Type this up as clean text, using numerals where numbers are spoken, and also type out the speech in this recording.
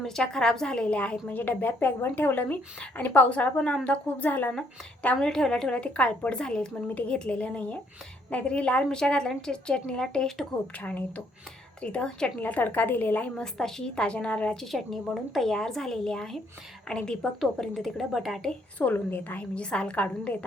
मिरच्या खराब झालेल्या आहेत, म्हणजे डब्यात पॅक पण ठेवलं मी आणि पावसाळा पण आमदा खूप झाला ना, त्यामुळे ठेवल्या ठेवल्या ते काळपट झाले आहेत, म्हणून मी ते घेतलेलं नाही आहे. नाहीतरी लाल मिरच्या घातल्या आणि चटणीला टेस्ट खूप छान येतो. तर इथं चटणीला तडका दिलेला आहे. मस्त अशी ताज्या नारळाची चटणी बनवून तयार झालेली आहे. आणि दीपक तोपर्यंत तिकडं बटाटे सोलून देत आहे, म्हणजे साल काढून देत.